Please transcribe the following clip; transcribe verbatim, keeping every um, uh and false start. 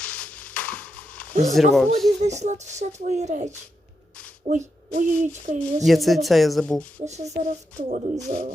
Зірвався. А Володі знайшла ще твої речі. Ой, ой, ой, чекай, я ще зараз, Я це, це я забув. Я ще зараз втору взяла.